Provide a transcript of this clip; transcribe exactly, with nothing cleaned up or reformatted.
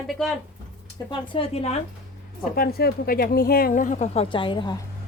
ไปก่อนสปอนเซอร์ทีหลัง สปอนเซอร์เพิ่นก็อยากมีแห้งเนาะเราก็เข้าใจนะคะ